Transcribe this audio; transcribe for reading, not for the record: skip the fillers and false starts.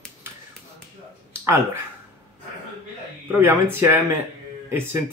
Allora, proviamo insieme e sentiamo.